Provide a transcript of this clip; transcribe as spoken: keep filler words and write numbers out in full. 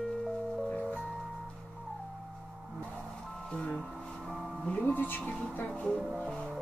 Так. Блюдечки вот такой.